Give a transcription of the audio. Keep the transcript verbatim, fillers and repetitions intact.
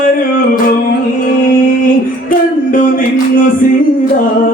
രൂപം കണ്ടു നിന്നു സീത.